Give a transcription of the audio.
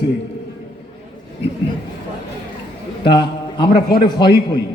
তা আমরা পরে ফই কই।